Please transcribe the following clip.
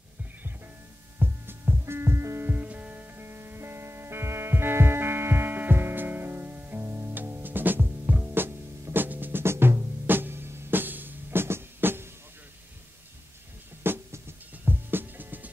(no speech)